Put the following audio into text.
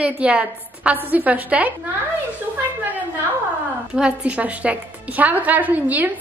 Jetzt? Hast du sie versteckt? Nein, such halt mal genauer. Du hast sie versteckt. Ich habe gerade schon in jedem